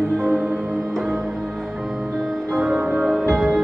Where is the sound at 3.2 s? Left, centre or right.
Centre.